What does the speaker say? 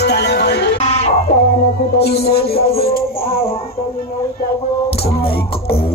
To make all.